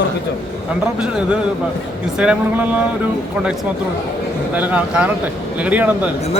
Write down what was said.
കണ്ടുറപ്പിച്ചു. ഇത് ഇൻസ്റ്റാഗ്രാമിലുള്ള ഒരു കോണ്ടാക്ട്സ് മാത്രമേ ഉള്ളൂ. എന്തായാലും കാണട്ടെ, ലഹരിയാണ് എന്തായാലും.